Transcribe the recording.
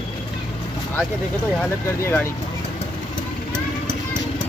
आके देखे तो ये हालत कर दी है गाड़ी की।